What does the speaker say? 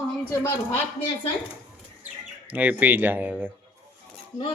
સમજે મારું હાથ ને છે. એ પી જાય હવે. નો.